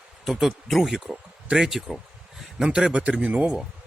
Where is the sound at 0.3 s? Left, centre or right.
Centre.